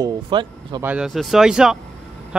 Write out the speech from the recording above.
分，所拍的是射一射。